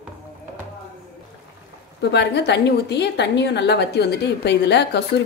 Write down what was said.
இப்போ பாருங்கள், தண்ணி ஊற்றி தண்ணியும் நல்லா வற்றி வந்துட்டு இப்போ இதில் கசூரி